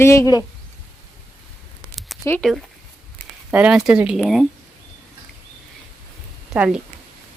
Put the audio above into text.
ये इकडे. सीटू बरं, मस्त सुटली नाही, चालली.